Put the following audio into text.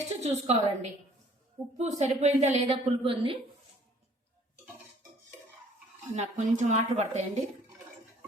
చూసుకోవాలండి, ఉప్పు సరిపోయిందా లేదా, పులుపు ఉంది. నాకు కొంచెం వాటర్ పడతాయండి.